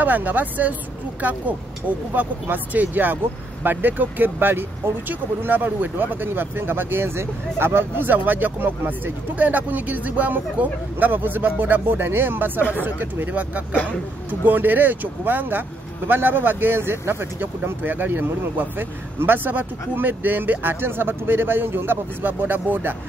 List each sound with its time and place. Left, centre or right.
0.0 s speech: right
2.4 s speech: right